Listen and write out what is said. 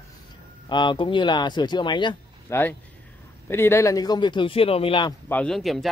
Cũng như là sửa chữa máy nhá. Đấy. Thế thì đây là những công việc thường xuyên mà mình làm, bảo dưỡng kiểm tra.